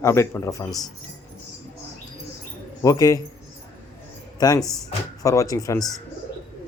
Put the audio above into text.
Update பண்ணுறேன் friends. Okay, thanks for வாட்சிங் friends.